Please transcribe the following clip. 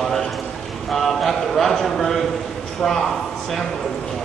At the Roger Road Trough sampling point.